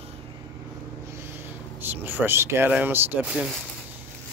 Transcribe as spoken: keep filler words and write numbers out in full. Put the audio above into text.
Some fresh scat I almost stepped in.